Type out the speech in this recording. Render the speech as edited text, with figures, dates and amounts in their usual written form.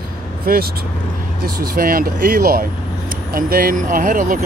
First, this was found Ely, and then I had a look.